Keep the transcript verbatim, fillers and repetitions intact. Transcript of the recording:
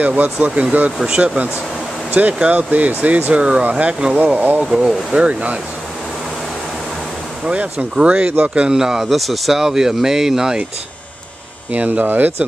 What's looking good for shipments. Check out these. These are uh, Hakonechloa all gold. Very nice. Well, we have some great looking, uh, this is Salvia May Night, and uh, it's in